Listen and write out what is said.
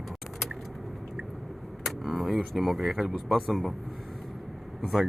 No i już nie mogę jechać buspasem, bo za